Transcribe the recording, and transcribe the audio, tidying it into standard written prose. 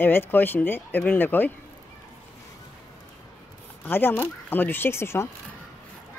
Evet, koy şimdi. Öbürünü de koy. Hadi ama düşeceksin şu an.